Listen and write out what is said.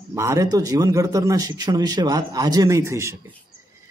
મારે તો જીવન ઘડતરના શિક્ષણ વિશે વાત આજે નહીં થઈ શકે.